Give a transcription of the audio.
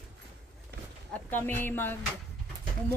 At kami mag.